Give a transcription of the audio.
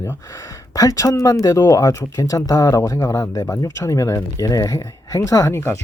8,000만 돼도 아, 괜찮다라고 생각을 하는데 16,000이면은 얘네 행사하니까.